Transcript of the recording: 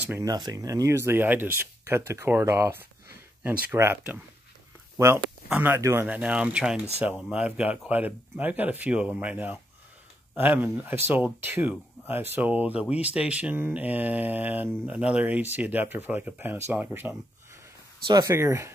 Me nothing. And usually I just cut the cord off and scrapped them. Well, I'm not doing that now. I'm trying to sell them. I've got a few of them right now. I've sold two. I've sold a WiiStation and another AC adapter for like a Panasonic or something. So I figure